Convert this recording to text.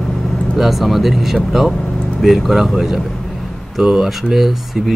Plus আমাদের হিসাবটাও বের করা হয়ে যাবে। তো আসলে সিভিল।